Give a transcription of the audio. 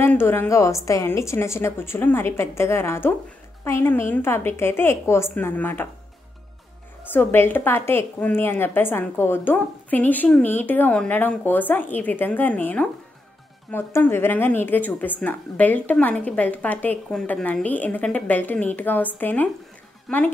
దూరం దూరంగా వస్తాయండి, చిన్న చిన్న కుచ్చులు, మరి పెద్దగా రాదు. పైన మెయిన్ ఫ్యాబ్రిక్ అయితే ఎక్కువ వస్తుంది అనమాట. సో బెల్ట్ పార్టే ఎక్కువ ఉంది అని చెప్పేసి అనుకోవద్దు. ఫినిషింగ్ నీట్గా ఉండడం కోసం ఈ విధంగా నేను మొత్తం వివరంగా నీట్గా చూపిస్తున్నా. బెల్ట్ మనకి బెల్ట్ పార్టే ఎక్కువ ఉంటుందండి, ఎందుకంటే బెల్ట్ నీట్గా వస్తేనే మనకి.